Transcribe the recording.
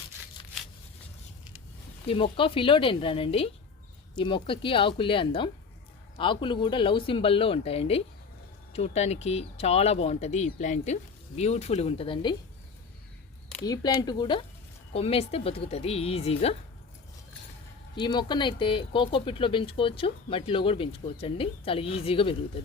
ఈ మొక్క ఫిలోడెండ్రాన్ అండి. ఈ మొక్కకి ఆకులే అందం. ఆకులు కూడా లవ్ సింబల్లో ఉంటాయండి. చూడటానికి చాలా బాగుంటుంది ఈ ప్లాంట్, బ్యూటిఫుల్గా ఉంటుందండి. ఈ ప్లాంట్ కూడా కొమ్మేస్తే బతుకుతుంది ఈజీగా. ఈ మొక్కనైతే కోకోపిట్లో పెంచుకోవచ్చు, మట్టిలో కూడా పెంచుకోవచ్చు అండి. చాలా ఈజీగా పెరుగుతుంది.